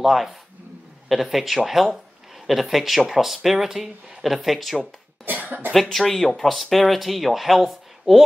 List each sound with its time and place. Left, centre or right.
0.0 s speech: centre
5.2 s cough: right
5.7 s speech: centre